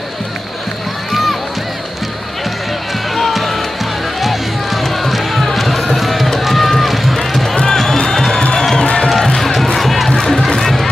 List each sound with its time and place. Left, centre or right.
3.2 s music: centre
6.8 s run: centre
7.2 s music: centre
8.4 s music: left
9.2 s music: centre
9.8 s crowd: centre
10.1 s music: centre